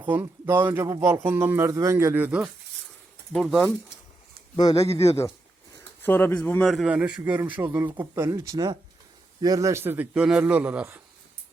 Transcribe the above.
Balkon. Daha önce bu balkondan merdiven geliyordu. Buradan böyle gidiyordu. Sonra biz bu merdiveni şu görmüş olduğunuz kubbenin içine yerleştirdik dönerli olarak.